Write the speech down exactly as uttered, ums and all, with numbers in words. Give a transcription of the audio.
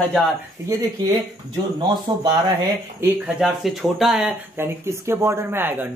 हजार। ये देखिए जो नौ सौ बारह है एक हजार से छोटा है, यानी किसके बॉर्डर में आएगा?